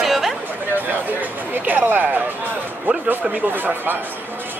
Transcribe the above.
Two of them? Your Cadillac. What if Dos Amigos is our spot?